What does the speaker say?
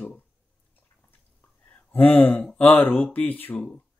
હું અરૂપી છું.